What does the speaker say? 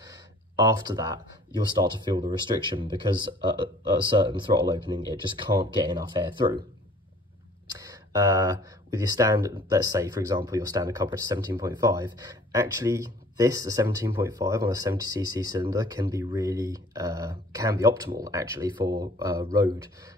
After that, you'll start to feel the restriction because at a certain throttle opening, it just can't get enough air through. With your standard, let's say, for example, your standard carburetor 17.5, actually this, the 17.5 on a 70cc cylinder, can be really, can be optimal actually for road